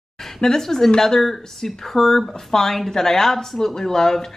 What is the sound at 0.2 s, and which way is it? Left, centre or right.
A woman's voice, centre.